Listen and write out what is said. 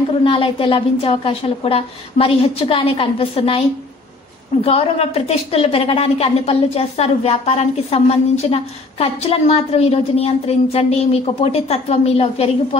రుణాలు అయితే లభించే అవకాశాలు కూడా మరి హెచ్చుగానే కనిపిస్తున్నాయి. గౌరవ ప్రతిష్టలు పెరగడానికి అన్ని పనులు చేస్తారు. వ్యాపారానికి సంబంధించిన ఖర్చులను మాత్రం ఈరోజు నియంత్రించండి. మీకు పోటీతత్వం మీలో పెరిగిపో.